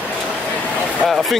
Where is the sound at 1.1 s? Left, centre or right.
Centre.